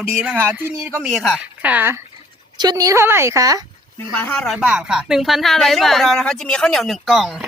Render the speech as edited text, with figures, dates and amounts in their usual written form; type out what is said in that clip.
ดีนะคะ ที่นี่ก็มีค่ะ ค่ะ ชุดนี้เท่าไหร่คะ 1,500 บาทค่ะ 1,500 ในช่วง บาท ของเรานะคะจะมีข้าวเหนียวหนึ่งกล่อง